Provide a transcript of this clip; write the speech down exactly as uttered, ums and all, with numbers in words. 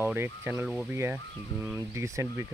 और एक चैनल वो भी है डिसेंट भी।